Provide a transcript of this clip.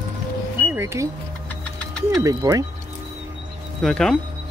Hi, Ricky. Come here, big boy. You want to come?